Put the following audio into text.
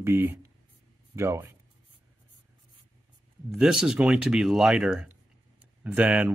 Be going. This is going to be lighter than